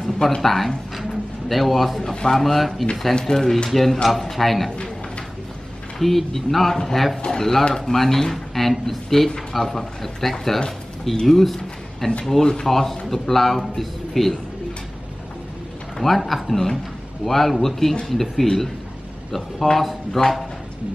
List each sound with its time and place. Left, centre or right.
0.4 s a man's voice: centre
3.7 s a man's voice: centre
4.6 s a sound: left
5.9 s a man's voice: centre
16.0 s a man's voice: centre